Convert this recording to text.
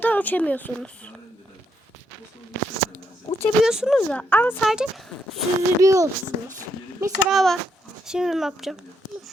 Uçamıyorsunuz. Uçabiliyorsunuz da ama sadece süzülüyorsunuz. Mesela bak şimdi ne yapacağım?